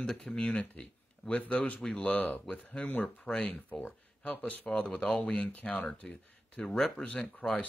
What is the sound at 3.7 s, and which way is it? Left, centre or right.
Speech, left.